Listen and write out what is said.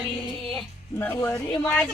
नवरी माझी.